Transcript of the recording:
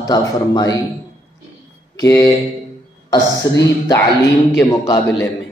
अता फरमाई कि असरी तालीम के मुकाबले में।